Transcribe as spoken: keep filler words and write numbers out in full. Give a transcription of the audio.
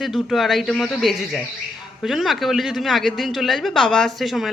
দুটো আড়াইটের মতো বেজে যায়। ওই জন্য মাকে বলি যে তুমি আগের দিন চলে আসবে, বাবা আসতে সময়।